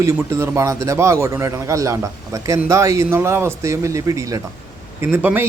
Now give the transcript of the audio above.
പുലിമുട്ട് നിർമ്മാണത്തിന്റെ ഭാഗമായിട്ടുണ്ടായിട്ടാണ് കല്ലാണ്ട. അതൊക്കെ എന്തായി എന്നുള്ള അവസ്ഥയും വലിയ പിടിയില്ലട്ടാ. ഇന്നിപ്പം.